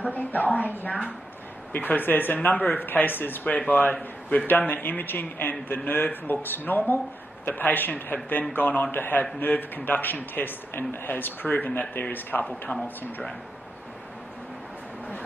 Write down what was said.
Khớp choán chỗ hay gì đó. Because there's a number of cases whereby we've done the imaging and the nerve looks normal. The patient have then gone on to have nerve conduction test and has proven that there is carpal tunnel syndrome.